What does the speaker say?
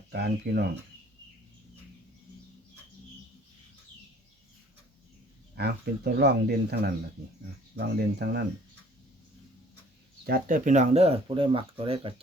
การพี่น้อง เอาเป็นตัวร่องเด่นทั้งนั้นล่ะนี่ร่องเด่นทั้งนั้น จัดเด้อพี่น้องเด้อผู้ใดมักตัวใดก็